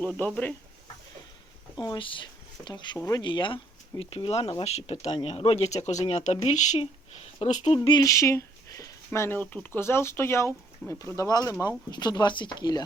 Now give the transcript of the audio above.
Добре. Ось. Так що, вроді, я відповіла на ваші питання. Родяться козенята більші, ростуть більші. У мене отут козел стояв, ми продавали, мав 120 кіля.